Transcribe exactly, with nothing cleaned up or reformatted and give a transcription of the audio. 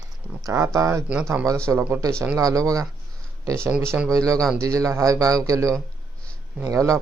मग काय आता इथनं थांबा. सोलापूर स्टेशनला आलो बघा. स्टेशन बिशन बघितलं, गांधीजीला हाय बाय केलो, निघालो.